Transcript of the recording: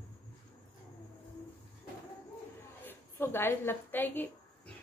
तो गाइस लगता है कि।